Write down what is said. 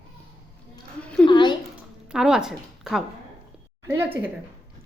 আরও আছে, খাও, ভালোই লাগছে খেতে।